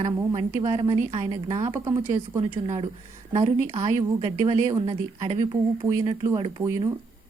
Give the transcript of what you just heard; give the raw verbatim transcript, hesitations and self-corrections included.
మనము మంటివారమని ఆయన జ్ఞాపకము చేసుకొనుచున్నాడు. నరుని ఆయువు గడ్డివలె ఉన్నది, అడవి పువ్వు పూయునట్లు వాడు పూయును.